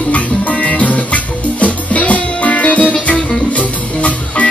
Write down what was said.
(no speech)